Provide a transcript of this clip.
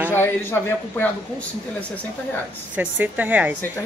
Ele já vem acompanhado com cinto, ele é R$ 60. R$ 60.